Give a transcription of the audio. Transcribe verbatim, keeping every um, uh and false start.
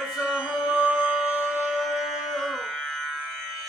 हो.